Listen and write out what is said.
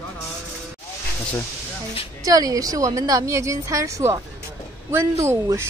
开始。这里是我们的灭菌参数，温度50。